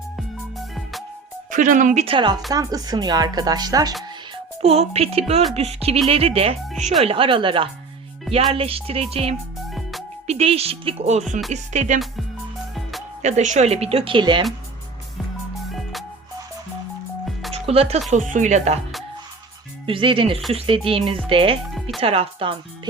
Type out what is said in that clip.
Fırınım bir taraftan ısınıyor arkadaşlar. Bu petibör bisküvileri de şöyle aralara yerleştireceğim. Bir değişiklik olsun istedim. Ya da şöyle bir dökelim. Çikolata sosuyla da üzerini süslediğimizde bir taraftan.